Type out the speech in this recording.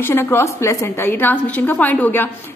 Across placenta, ये transmission का point हो गया।